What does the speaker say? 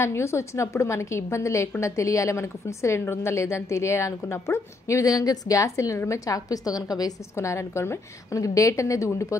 News వచ్చినప్పుడు మనకి ఇబ్బంది లేకుండా తెలియాలి, మనకు ఫుల్ సిలిండర్ ఉందా లేదా అని తెలియాలి అనుకున్నప్పుడు ఈ విధంగా గ్యాస్ సిలిండర్ మీద చాక్ పీస్తో కనుక వేసేసుకున్నారనుకోండి, మనకి డేట్ అనేది ఉండిపోతుంది.